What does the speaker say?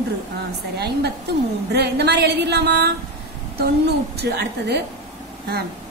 சரி, 53. இந்த மாதிரி எழுதிடலாமா? 90. அடுத்தது.